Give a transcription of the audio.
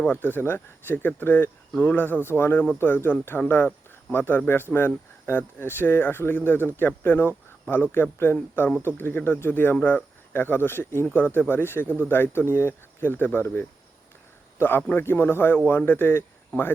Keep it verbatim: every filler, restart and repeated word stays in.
পারতেছে না। সেক্ষেত্রে নুরুল হাসান সোহানের মতো একজন ঠান্ডা মাথার ব্যাটসম্যান, সে আসলে কিন্তু একজন ক্যাপ্টেনও, ভালো ক্যাপ্টেন, তার মতো ক্রিকেটার যদি আমরা একাদশে ইন করাতে পারি, সে কিন্তু দায়িত্ব নিয়ে খেলতে পারবে। তো আপনার কি মনে হয় ওয়ানডেতে মাহিদ?